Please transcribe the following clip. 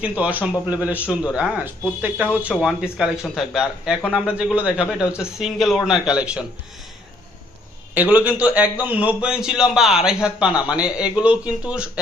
কিন্তু অসম্ভব লেভেলের সুন্দর। হ্যাঁ, প্রত্যেকটা হচ্ছে one piece collection থাকবে। আর এখন আমরা যেগুলো দেখাবো এটা হচ্ছে সিঙ্গেল ওড়নার কালেকশন। এগুলো কিন্তু একদম 90 ইঞ্চি লম্বা, 2.5 হাত পানা, মানে এগুলো কিন্তু।